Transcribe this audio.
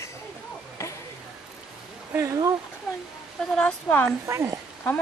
Well, Come on, where's the last one? Come.